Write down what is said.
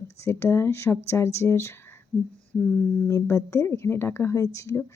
সেটা সব চার্চের মেম্বারদের এখানে ডাকা হয়েছিল।